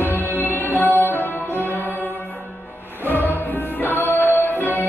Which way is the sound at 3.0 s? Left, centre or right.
Left.